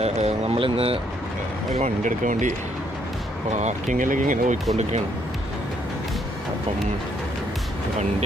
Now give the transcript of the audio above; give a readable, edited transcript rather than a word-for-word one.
നമ്മളിന്ന് ഒരു വണ്ടി എടുക്കാൻ വേണ്ടി പാർക്കിങ്ങിലേക്ക് ഇങ്ങനെ പോയിക്കൊണ്ടിരിക്കുകയാണ്. അപ്പം വണ്ടി.